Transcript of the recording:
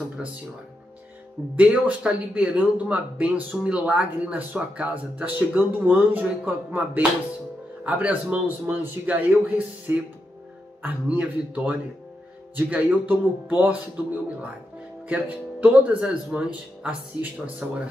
Para a senhora. Deus está liberando uma bênção, um milagre na sua casa. Está chegando um anjo aí com uma bênção. Abre as mãos, mãe, diga: eu recebo a minha vitória. Diga: eu tomo posse do meu milagre. Quero que todas as mães assistam essa oração.